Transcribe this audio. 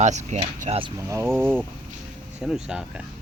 છાશ ક્યાં? છાશ મંગાવો. શેનું શાક?